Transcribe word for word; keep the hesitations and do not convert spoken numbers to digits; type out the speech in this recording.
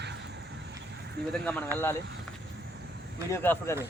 ఈ విధంగా మనం వెళ్ళాలి. వీడియోగ్రాఫర్ గారు.